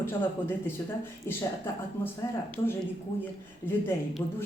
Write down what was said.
Почала ходити сюди, і ще та атмосфера теж лікує людей, бо дуже.